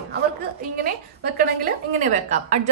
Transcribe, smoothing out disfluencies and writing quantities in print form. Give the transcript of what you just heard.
അവർക്ക് ഇങ്ങനെ വെക്കണമെങ്കിൽ ഇങ്ങനെ വെക്കാം.